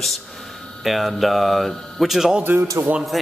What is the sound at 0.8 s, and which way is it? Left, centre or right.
Speech, centre.